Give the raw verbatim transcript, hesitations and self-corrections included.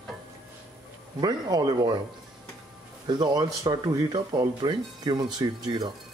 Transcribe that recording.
Bring olive oil. As the oil start to heat up, I'll bring cumin seed, jeera.